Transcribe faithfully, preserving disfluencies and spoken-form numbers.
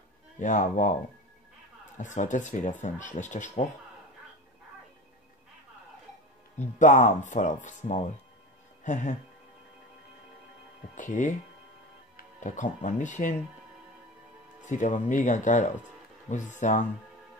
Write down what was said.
Ja, wow. Was war das wieder für ein schlechter Spruch? Bam, voll aufs Maul. Okay. Da kommt man nicht hin. Sieht aber mega geil aus, muss ich sagen.